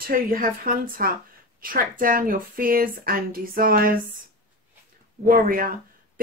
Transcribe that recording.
Two, you have Hunter. Track down your fears and desires. Warrior.